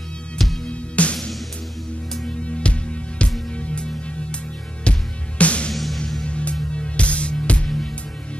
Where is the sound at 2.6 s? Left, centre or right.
Left.